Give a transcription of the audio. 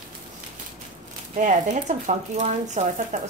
Yeah, they had some funky ones, so I thought that was